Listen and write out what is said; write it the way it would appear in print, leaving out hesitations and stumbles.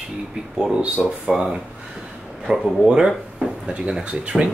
Big bottles of proper water that you can actually drink.